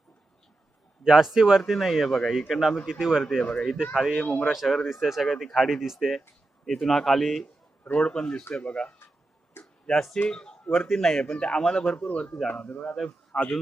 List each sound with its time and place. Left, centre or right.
1.0 s a man's voice: centre
2.8 s a man's voice: centre
3.5 s speech: centre
3.9 s a man's voice: centre
4.2 s speech: left
4.6 s speech: centre
6.7 s speech: centre
7.9 s speech: left
9.6 s a sound: left
9.9 s speech: centre
10.2 s speech: centre
12.5 s a man's voice: left
13.3 s speech: centre